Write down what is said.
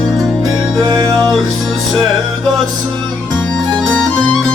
Bir de yaktı sevdası.